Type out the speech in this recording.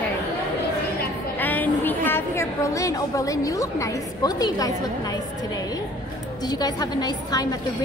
And we have here Berlin. Oh, Berlin, you look nice. Both of you guys look nice today. Did you guys have a nice time at the